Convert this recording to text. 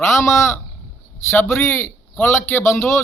ರಾಮ ಶಬರಿ ಕೊಳ್ಳಕ್ಕೆ ಬಂದು.